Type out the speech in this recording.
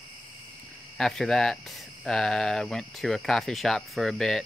After that, went to a coffee shop for a bit.